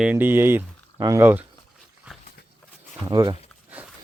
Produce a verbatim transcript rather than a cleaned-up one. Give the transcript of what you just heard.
भेंडी येईल अंगावर. हा बघा.